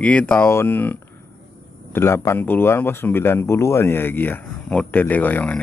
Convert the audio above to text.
Iki tahun 80-an apa 90-an ya iki ya, modele koyo ngene.